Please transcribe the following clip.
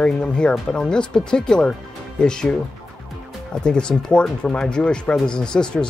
Them here. But on this particular issue, I think it's important for my Jewish brothers and sisters.